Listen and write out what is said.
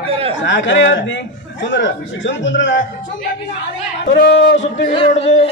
ಸಾಕು. ಸುಂದರ ಸುಮ್ ಕುಂದ್ರಣ. ಸುಪ್ರೀಂ ರೋಡ್ದು.